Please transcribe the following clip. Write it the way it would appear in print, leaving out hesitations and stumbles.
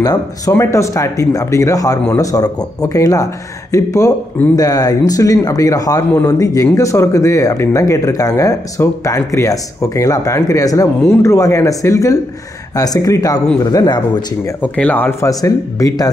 சொமேட்டோஸ்டாட்டின் அப்படிங்கிற ஹார்மோனை சுரக்கும். ஓகேங்களா? இப்போது இந்த இன்சுலின் அப்படிங்கிற ஹார்மோன் வந்து எங்கே சுரக்குது அப்படின்னு தான் கேட்டிருக்காங்க. So pancreas. ஓகேங்களா? பேன்க்ரியாஸில் 3 வகையான செல்கள் செக்ரீட் ஆகுங்கிறத ஞாபகம் வச்சுங்க. ஓகேங்களா? Alpha cell, beta